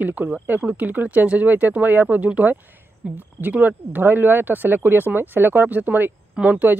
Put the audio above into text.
Click কৰিবা। এই ফোনটোত ক্লিক কৰিলে চেঞ্জ হৈ যাব। এতিয়া তোমাৰ ইয়াৰ পৰা যোনটো হয়, যিকোনো ধৰাই লোৱা এটা চিলেক্ট কৰি আছোঁ মই। চিলেক্ট কৰাৰ পিছত তোমাৰ মনটো আহি।